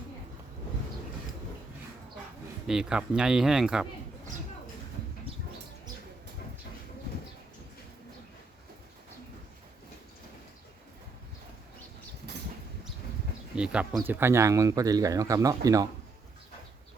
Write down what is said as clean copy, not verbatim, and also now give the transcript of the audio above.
นี่ครับใหญ่แห้งครับ นี่ครับผมจะพายางมึงก็เรื่อยๆเนาะครับเนาะพี่น้อง